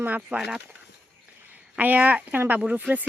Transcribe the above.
মা পাড়াত আয়া এখানে বাবুর উপরে।